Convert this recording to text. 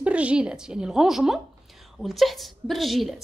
بالرجيلات، يعني ال rangement والتحت بالرجيلات.